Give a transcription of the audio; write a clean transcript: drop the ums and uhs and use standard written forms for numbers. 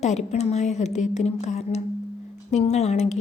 തരിപ്പണമായ ഹൃദയത്തിനും കാരണം നിങ്ങളാണെങ്കിൽ.